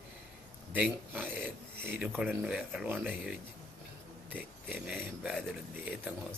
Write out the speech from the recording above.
ދެން އިރުކޮޅެއް ނުވެ އަޅުގަނޑަށް ހީވެއްޖެ ތެމޭހެން ބައިދަރު ލޭތައް.